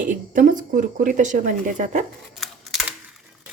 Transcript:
एकदमच कुरकुरीत असे बनले जातात.